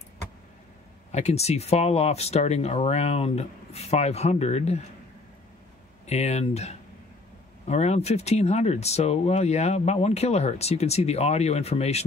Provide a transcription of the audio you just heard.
I can see fall off starting around 500 and around 1500. So, well, yeah, about 1 kilohertz. You can see the audio information.